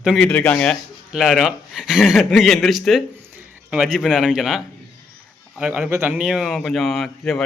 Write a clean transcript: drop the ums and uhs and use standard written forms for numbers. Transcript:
தூங்கிட்டு இருக்காங்க எல்லாரும். தூங்கி எந்திரிச்சிட்டு நம்ம பஜ்ஜி பண்ண ஆரம்பிக்கலாம். அதுக்கப்புறம் தண்ணியும் கொஞ்சம் கீழே.